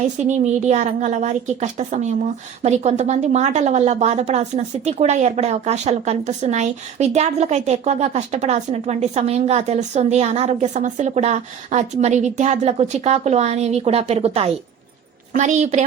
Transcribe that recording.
సినీ media రంగాల వారికి కష్ట సమయము. మరి కొంతమంది మాటల వల్ల బాధపడాల్సిన స్థితి కూడా ఏర్పడే అవకాశాలు కనిపిస్తున్నాయి. విద్యార్థులకైతే ఎక్కువగా కష్టపడాల్సినటువంటి సమయంగా తెలుస్తుంది. అనారోగ్య సమస్యలు కూడా మరి విద్యార్థులకు చికాకులు అనేవి కూడా పెరుగుతాయి. మరి ఈ ప్రేమ.